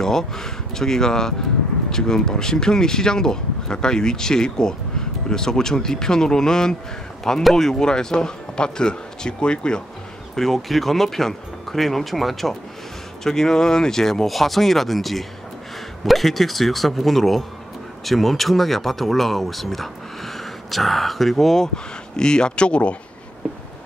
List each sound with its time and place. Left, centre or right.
0.0 s a man's voice: centre
10.3 s speech: centre
22.1 s a man's voice: centre